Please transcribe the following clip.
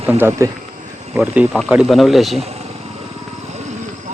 पण जाते वरती पाकाडी बनवली अशी.